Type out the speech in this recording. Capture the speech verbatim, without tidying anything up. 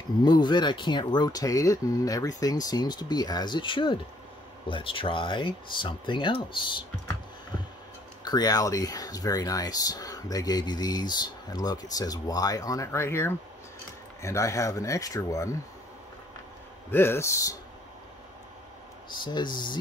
Move it, I can't rotate it, and everything seems to be as it should. Let's try something else. Creality is very nice. They gave you these, and look, it says Y on it right here. And I have an extra one. This says Z.